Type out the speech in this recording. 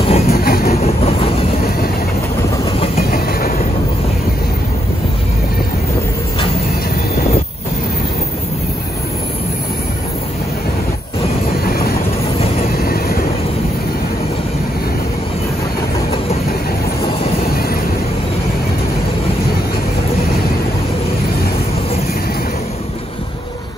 (no speech)